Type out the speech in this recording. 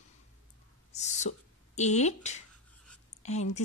So 8 and